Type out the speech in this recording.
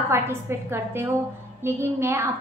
Participate करते हो, लेकिन मैं।